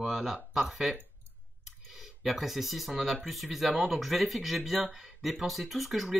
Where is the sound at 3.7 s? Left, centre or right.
Right.